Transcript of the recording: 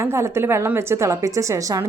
ഞാൻ കലത്തിൽ വെള്ളം വെച്ച് തിളപ്പിച്ച ശേഷമാണ്.